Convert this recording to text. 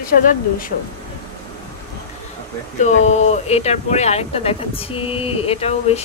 32,200। তো এটার পরে আরেকটা দেখাচ্ছি, এটাও বেশ।